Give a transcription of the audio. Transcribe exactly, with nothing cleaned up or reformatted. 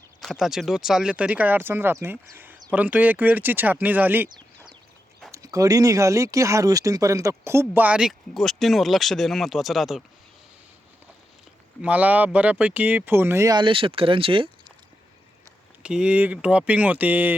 खताचे डोस चालले तरी काही अडचण राहत नाही, परंतु एक वेळची छाटणी झाली, कडी निघाली की हार्वेस्टिंगपर्यंत खूप बारीक गोष्टींवर लक्ष देणं महत्त्वाचं राहतं. मला बऱ्यापैकी फोनही आले शेतकऱ्यांचे की ड्रॉपिंग होते.